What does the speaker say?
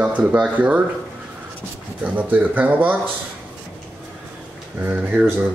Out to the backyard, got an updated panel box. And here's a